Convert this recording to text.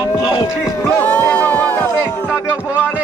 Flow, cê não manda bem, sabe, eu vou além.